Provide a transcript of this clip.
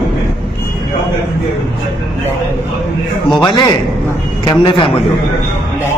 মোবাইলে কেমনে ফ্যাম হলো?